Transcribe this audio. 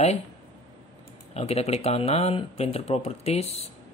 Lalu kita klik kanan, printer properties.